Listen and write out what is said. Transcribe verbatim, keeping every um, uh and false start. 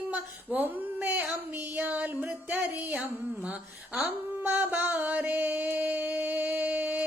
ಒಮ್ಮೆ ಅಮ್ಮಿಯಾಲ್ ಮೃತ್ಯರಿ ಅಮ್ಮ, ಅಮ್ಮ ಬಾರೇ.